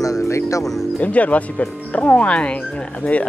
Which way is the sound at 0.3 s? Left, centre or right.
Left.